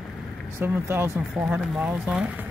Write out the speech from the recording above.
7,400 miles on it.